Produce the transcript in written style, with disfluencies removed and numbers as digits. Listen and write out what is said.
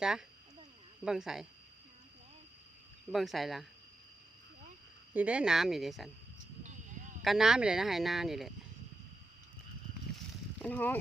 จ๊ะ เบิ่งใส เบิ่งใสล่ะ นี่เด้น้ำนี่เด้สัน กันน้ำนี่แหละนะ ไฮ่นานี่แหละ มันฮ้อง